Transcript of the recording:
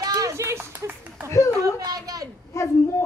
Who has more?